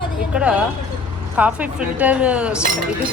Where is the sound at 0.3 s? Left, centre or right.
Centre.